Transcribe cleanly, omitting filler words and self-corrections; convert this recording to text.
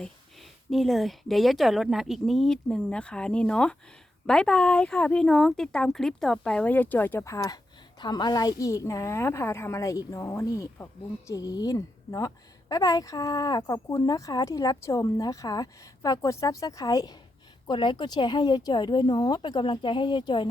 นี่เลย เดี๋ยวยายจ่อยรดน้ำอีกนิดนึงนะคะ นี่เนาะ bye bye ค่ะพี่น้องติดตามคลิปต่อไปว่ายายจ่อยจะพาทำอะไรอีกนะ พาทำอะไรอีกเนาะนี่ผักบุ้งจีนเนาะ bye bye ค่ะ ขอบคุณนะคะที่รับชมนะคะ ฝากกด Subscribe กดไลค์กดแชร์ให้ยายจ่อยด้วยเนาะเป็นกำลังใจให้ยายจ่อย